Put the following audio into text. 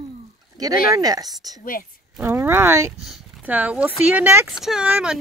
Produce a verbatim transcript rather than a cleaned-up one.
Get in our nest. With. All right. So we'll see you next time on